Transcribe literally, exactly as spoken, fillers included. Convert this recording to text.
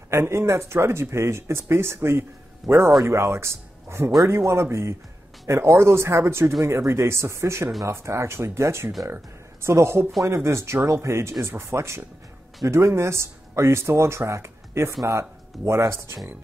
And in that strategy page, it's basically, where are you, Alex? Where do you wanna be? And are those habits you're doing every day sufficient enough to actually get you there? So the whole point of this journal page is reflection. You're doing this, are you still on track? If not, what has to change?